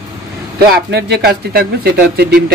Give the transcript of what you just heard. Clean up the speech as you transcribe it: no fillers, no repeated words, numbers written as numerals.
তো আপনার যে কাজটি থাকবে সেটা হচ্ছে ডিমটা।